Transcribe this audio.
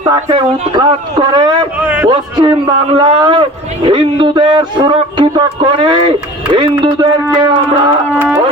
তাকে উৎখাত করে পশ্চিম বাংলায় হিন্দুদের সুরক্ষিত করে হিন্দুদেরকে আমরা।